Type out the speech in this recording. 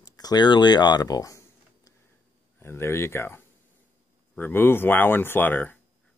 Clearly audible. And there you go. Remove wow and flutter.